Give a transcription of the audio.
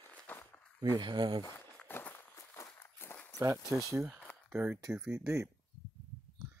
We have fat tissue buried 2 feet deep.